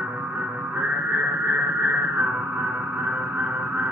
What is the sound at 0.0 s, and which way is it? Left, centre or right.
Music, right.